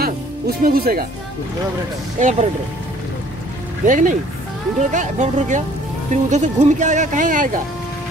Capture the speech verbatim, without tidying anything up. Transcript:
उसमें घुसेगा एवापोरेटर। देख नहीं, उधर का एवापोरेटर गया, फिर उधर से घूम के आएगा, कहाँ आएगा?